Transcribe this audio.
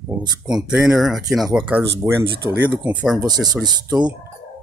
Os container aqui na rua Carlos Bueno de Toledo, conforme você solicitou.